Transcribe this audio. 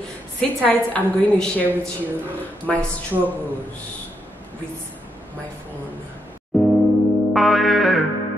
Sit tight, I'm going to share with you my struggles with my phone. Oh yeah.